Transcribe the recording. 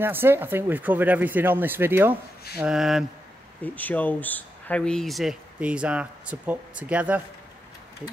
That's it. I think we've covered everything on this video. It shows how easy these are to put together. It